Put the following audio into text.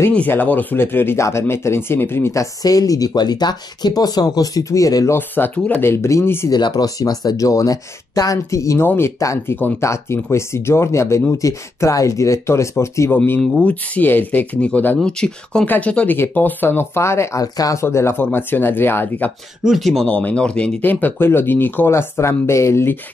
Brindisi al lavoro sulle priorità per mettere insieme i primi tasselli di qualità che possono costituire l'ossatura del Brindisi della prossima stagione. Tanti i nomi e tanti i contatti in questi giorni avvenuti tra il direttore sportivo Minguzzi e il tecnico Danucci con calciatori che possano fare al caso della formazione adriatica. L'ultimo nome in ordine di tempo è quello di Nicola Strambelli,